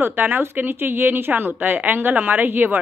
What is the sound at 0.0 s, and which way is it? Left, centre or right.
Speech, right.